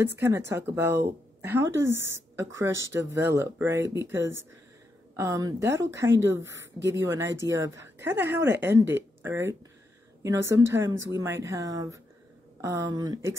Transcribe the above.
Let's kind of talk about how does a crush develop, right? Because that'll kind of give you an idea of kind of how to end it, all right? You know, sometimes we might have